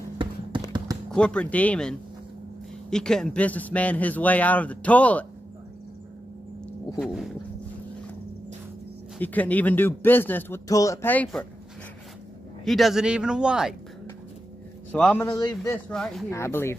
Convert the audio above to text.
Corporate Demon, he couldn't businessman his way out of the toilet. Ooh. He couldn't even do business with toilet paper. He doesn't even wipe. So I'm going to leave this right here. I believe.